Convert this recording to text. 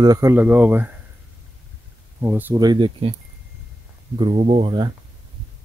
दरख्त लगा हुआ है और सूरज देखें ग़ुरूब हो रहा है।